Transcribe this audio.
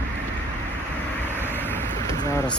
Зараз.